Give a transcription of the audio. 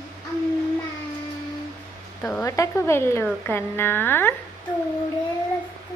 అమ్మా. తోటకు వెళ్ళు కన్నా. తోడేళ్ళు.